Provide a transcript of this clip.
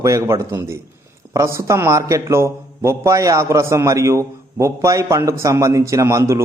ఉపయోగపడుతుంది. ప్రస్తుతం మార్కెట్లో బొప్పాయి ఆకురసం మరియు బొప్పాయి పండుకు సంబంధించిన మందులు.